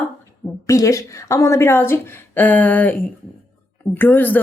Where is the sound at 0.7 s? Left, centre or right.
Left.